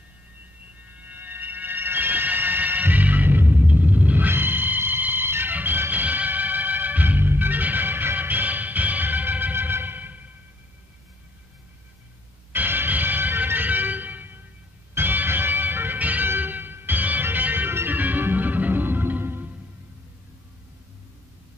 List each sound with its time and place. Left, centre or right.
0.8 s music: right
12.5 s music: right